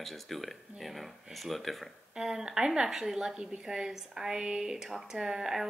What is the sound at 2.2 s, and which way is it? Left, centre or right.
A woman's voice, centre.